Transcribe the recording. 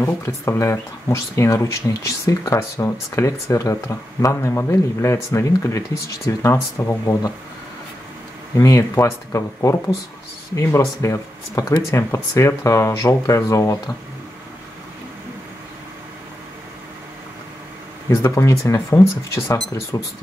Представляет мужские наручные часы Casio из коллекции Retro. Данная модель является новинкой 2019 года. Имеет пластиковый корпус и браслет с покрытием под цвет желтое золото. Из дополнительных функций в часах присутствует